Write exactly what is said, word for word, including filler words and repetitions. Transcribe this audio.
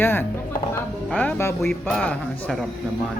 Yan. Ah, baboy pa. Ang sarap naman.